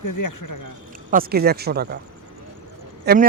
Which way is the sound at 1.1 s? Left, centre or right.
Right.